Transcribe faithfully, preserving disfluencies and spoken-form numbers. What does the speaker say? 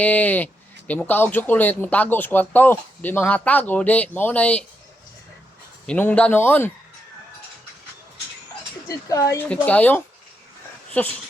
Kay mukaog chocolate, mutago sa kwarto, di manghatag o di mao nay hinungdan noon. Sakit kayo ba? Sakit kayo. Sus.